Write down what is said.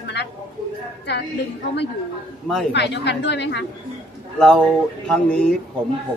มนัส จะดึงเขามาอยู่ ไม่ ฝ่ายเดียวกันด้วยไหมคะ เราครั้งนี้ผม